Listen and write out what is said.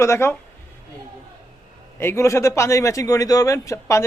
দেখাও, এইগুলোর সাথে পাঞ্জাবি ম্যাচিং করে নিতে পারবেন। পাঞ্জাবি।